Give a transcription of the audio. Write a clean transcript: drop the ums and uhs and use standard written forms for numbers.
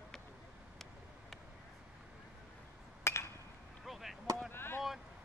Roll that. Come on, come on.